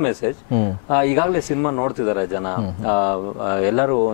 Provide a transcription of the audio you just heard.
Message. ಈಗಾಗಲೇ cinema ನೋಡ್ತಿದ್ದಾರೆ ಜನ ಎಲ್ಲರೂ.